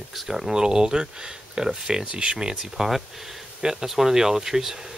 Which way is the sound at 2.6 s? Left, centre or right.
Centre.